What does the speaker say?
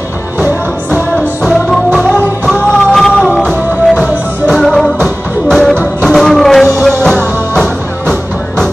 Hands that I swim away from myself, never come back.